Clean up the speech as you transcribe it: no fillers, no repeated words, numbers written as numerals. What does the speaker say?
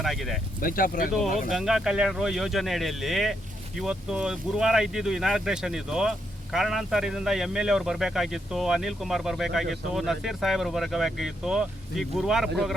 ಆಗಿದೆ. ಇದು ಗಂಗಾ ಕಲ್ಯಾಣ ಯೋಜನೆ ಅಡಿಯಲ್ಲಿ ಇವತ್ತು ಗುರುವಾರ ಇದ್ದಿದ್ದು ಇನಾಗ್ರೇಷನ್. ಇದು ಕಾರಣಾಂತರದಿಂದ MLA ಅವರು ಬರಬೇಕಾಗಿತ್ತು, ಅನಿಲ್ ಕುಮಾರ್ ಬರಬೇಕಾಗಿತ್ತು, ನಸೀರ್ ಸಾಹೇಬರು ಬರಬೇಕಾಗಿತ್ತು. ಈ ಗುರುವಾರ ಪ್ರೋಗ್ರಾಮ್.